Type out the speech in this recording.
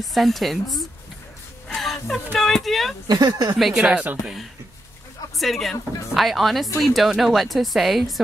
Sentence. I have no idea. Make it up. Something. Say it again. I honestly don't know what to say, so.